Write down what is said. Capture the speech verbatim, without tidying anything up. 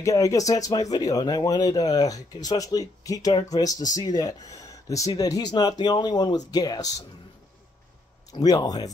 I guess that's my video, and I wanted, uh, especially Keytar Chris, to see that, to see that he's not the only one with gas. We all have.